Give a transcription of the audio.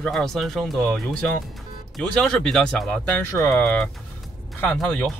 是23升的油箱，油箱是比较小的，但是看它的油。